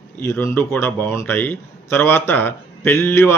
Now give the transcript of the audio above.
ఈ రెండు కూడా బాగుంటాయి. తర్వాత పెళ్లి.